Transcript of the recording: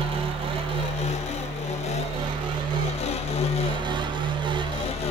(no speech)